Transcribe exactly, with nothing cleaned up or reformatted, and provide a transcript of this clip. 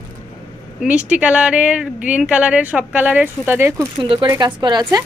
মিষ্টি কালারের, গ্রিন কালারের, সব কালারের সুতা দিয়ে খুব সুন্দর করে কাজ করা আছে।